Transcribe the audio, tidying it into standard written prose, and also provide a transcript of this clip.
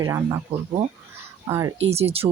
রান্না করব। আর এই যে।